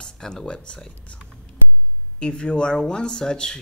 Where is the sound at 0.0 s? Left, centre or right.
Centre.